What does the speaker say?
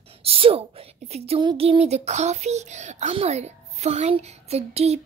So, if you don't give me the coffee, I'm gonna find the deep.